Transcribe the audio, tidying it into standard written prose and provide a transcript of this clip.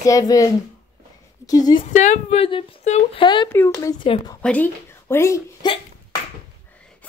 7. Gives you 7. I'm so happy with myself. Ready? Ready?